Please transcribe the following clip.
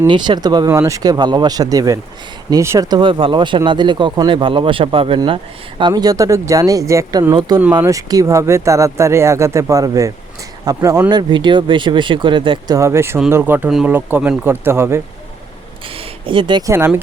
নিঃস্বার্থভাবে মানুষকে ভালোবাসা দেবেন। নিঃস্বার্থভাবে ভালোবাসা না দিলে কখনোই ভালোবাসা পাবেন না। আমি যতটুকু জানি যে একটা নতুন মানুষ কিভাবে তাড়াতাড়ি আগাতে পারবে, আপনার অন্যের ভিডিও বেশি বেশি করে দেখতে হবে, সুন্দর গঠনমূলক কমেন্ট করতে হবে। এই যে দেখেন, আমি।